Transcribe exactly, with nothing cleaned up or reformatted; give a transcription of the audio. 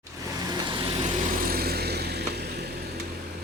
(no speech)